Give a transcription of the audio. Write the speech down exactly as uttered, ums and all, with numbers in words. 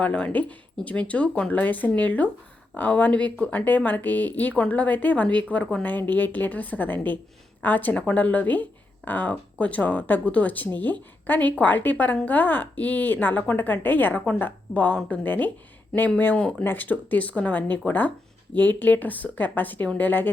వాళ్ళం అండి. ఇంచుమించు కుండలో వేసిన నీళ్ళు వన్ వీక్ అంటే మనకి ఈ కుండలో అయితే వన్ వీక్ వరకు ఉన్నాయండి. ఎయిట్ లీటర్స్ కదండి. ఆ చిన్న కుండల్లోవి కొంచెం తగ్గుతూ వచ్చినాయి. కానీ క్వాలిటీ పరంగా ఈ నల్లకుండ కంటే ఎర్రకుండ బాగుంటుంది అని నేను మేము నెక్స్ట్ తీసుకున్నవన్నీ కూడా eight litres capacity ఉండేలాగే.